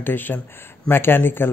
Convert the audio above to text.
Mechanical.